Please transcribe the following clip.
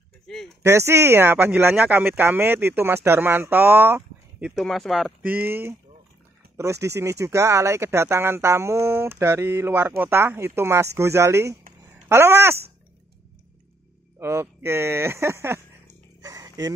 Desi ya, panggilannya Kamit-Kamit. Itu Mas Darmanto, itu Mas Wardi. Terus di sini juga Alay kedatangan tamu dari luar kota, itu Mas Gozali. Halo Mas. Oke. Ini.